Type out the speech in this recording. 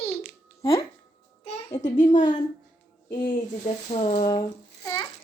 হ্যাঁ, এটা বিমান। এই যে দেখো।